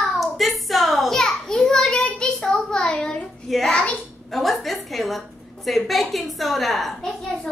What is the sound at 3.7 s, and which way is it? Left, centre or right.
Speech, centre.